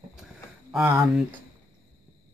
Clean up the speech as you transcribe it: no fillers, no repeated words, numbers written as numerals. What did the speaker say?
And